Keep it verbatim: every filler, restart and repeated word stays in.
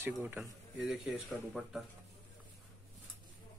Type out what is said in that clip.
Cotton. ये देखिए इसका दुपट्टा।